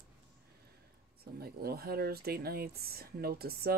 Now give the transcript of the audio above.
Some like little headers, date nights, note to self.